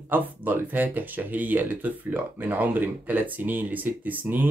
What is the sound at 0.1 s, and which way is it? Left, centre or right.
Speech, right.